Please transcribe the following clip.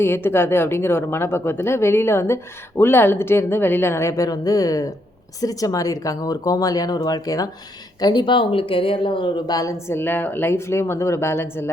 ஏற்றுக்காது அப்படிங்கிற ஒரு மனப்பக்குவத்தில் வெளியில் வந்து உள்ளே அழுதுகிட்டே இருந்து வெளியில் நிறைய பேர் வந்து சிரித்த மாதிரி இருக்காங்க. ஒரு கோமாளியான ஒரு வாழ்க்கை தான். கண்டிப்பாக உங்களுக்கு கெரியரில் ஒரு பேலன்ஸ் இல்லை, லைஃப்லேயும் வந்து ஒரு பேலன்ஸ் இல்லை.